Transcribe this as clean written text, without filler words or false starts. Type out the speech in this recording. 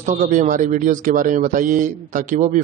दोस्तों को भी हमारे वीडियोस के बारे में बताइए ताकि वो भी।